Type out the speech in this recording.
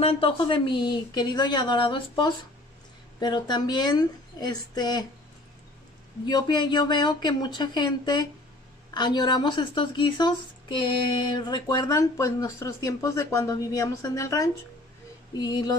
Antojo de mi querido y adorado esposo, pero también yo veo que mucha gente añoramos estos guisos que recuerdan pues nuestros tiempos de cuando vivíamos en el rancho, y lo